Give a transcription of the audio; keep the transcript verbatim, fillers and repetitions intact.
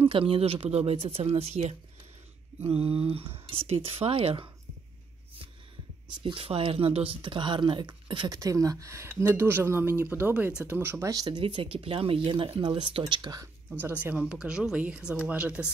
Мені дуже подобається, це в нас є Spitfire. Spitfire, вона досить така гарна, ефективна. Не дуже воно мені подобається, тому що, бачите, дивіться, які плями є на, на листочках. От зараз я вам покажу, ви їх зауважите.